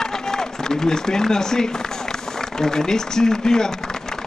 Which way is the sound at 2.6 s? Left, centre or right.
Centre.